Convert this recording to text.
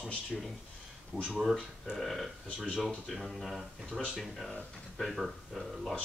Student whose work has resulted in an interesting paper last